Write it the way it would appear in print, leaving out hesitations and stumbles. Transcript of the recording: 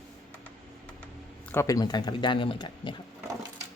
ก็เป็นเหมือนกันครับอีกด้านก็เหมือนกันเนี่ยครับ